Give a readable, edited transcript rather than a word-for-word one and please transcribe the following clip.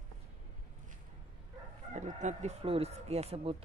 Olha o tanto de flores que essa botou.